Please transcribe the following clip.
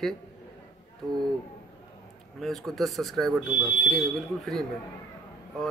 तो मैं उसको 10 सब्सक्राइबर दूंगा फ्री में, बिल्कुल फ्री में। और।